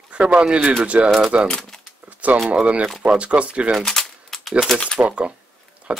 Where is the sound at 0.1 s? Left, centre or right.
Right.